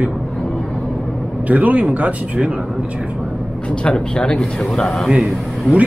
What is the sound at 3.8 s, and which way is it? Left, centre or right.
Speech, centre.